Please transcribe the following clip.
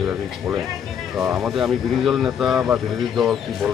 বলেন। তো আমি বিরোধী দল নেতা বা বিরোধী দল কি বলে।